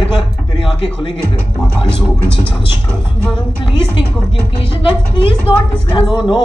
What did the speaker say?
कर, तेरी आंखें खुलेंगी फिर। My eyes were open since I was 12. Varun, please think of the occasion. Let's please not discuss. No, no.